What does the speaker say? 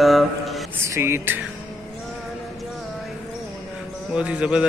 Street बहुत ही ज़बरदस्त।